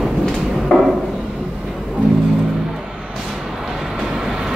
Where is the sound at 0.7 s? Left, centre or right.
Left.